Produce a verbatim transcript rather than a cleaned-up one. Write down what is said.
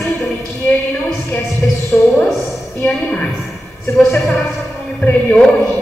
Síndrome que ele não esquece pessoas e animais. Se você falar seu nome para ele hoje,